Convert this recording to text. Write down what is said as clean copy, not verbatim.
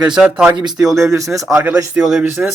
Arkadaşlar, takip isteği yollayabilirsiniz. Arkadaş isteği yollayabilirsiniz.